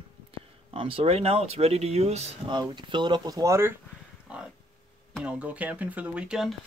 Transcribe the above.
So right now it's ready to use. We can fill it up with water, you know, go camping for the weekend.